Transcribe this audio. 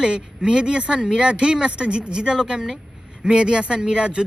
মেহেদী হাসান মিরাজ এই ম্যাচটা জিতালো কেমনে? মেহেদী হাসান মিরাজ।